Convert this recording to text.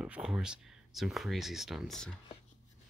Of course, some crazy stunts.